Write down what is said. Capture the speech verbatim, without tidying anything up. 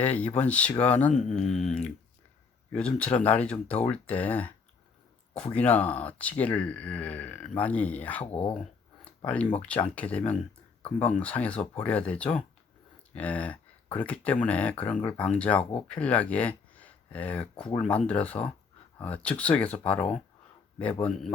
네, 이번 시간은 음, 요즘처럼 날이 좀 더울 때 국이나 찌개를 많이 하고 빨리 먹지 않게 되면 금방 상해서 버려야 되죠. 예, 그렇기 때문에 그런 걸 방지하고 편리하게 예, 국을 만들어서 어, 즉석에서 바로 매번.